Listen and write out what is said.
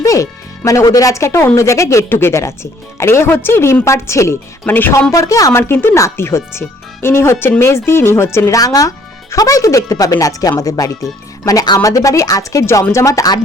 মানে ওদের আজকে একটা অন্য জায়গায় গেট টুগেদার আছে। আর এ হচ্ছে রিম্পার ছেলে, মানে সম্পর্কে আমার কিন্তু নাতি হচ্ছে। ইনি হচ্ছেন মেজদি, ইনি হচ্ছেন রাঙা। সবাইকে দেখতে পাবেন আজকে আমাদের বাড়িতে। মানে আমাদের বাড়ি আজকে জমজমাট।